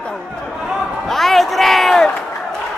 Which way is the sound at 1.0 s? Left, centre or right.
Centre.